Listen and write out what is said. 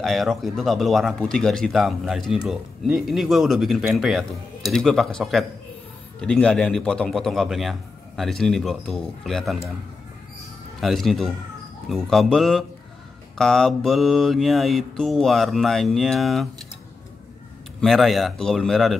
Aerox itu kabel warna putih garis hitam. Nah, di sini bro, ini gue udah bikin PNP ya tuh. Jadi gue pakai soket. Jadi nggak ada yang dipotong-potong kabelnya. Nah, di sini nih bro, tuh kelihatan kan. Nah, di sini tuh kabelnya itu warnanya merah ya. Tuh kabel merah ada.